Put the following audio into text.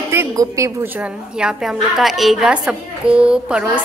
गोपी भोजन यहाँ पे हम लोग का एगा सबको परोस।